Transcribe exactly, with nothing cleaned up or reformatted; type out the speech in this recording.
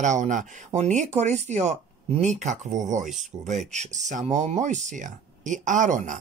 Faraona. On nije koristio nikakvu vojsku, već samo Mojsija i Arona.